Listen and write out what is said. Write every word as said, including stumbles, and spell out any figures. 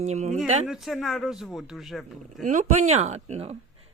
Мінімум, да? Ні, ну це на розвод уже буде. Ну, понятно.